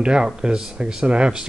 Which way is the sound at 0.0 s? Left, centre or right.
Centre.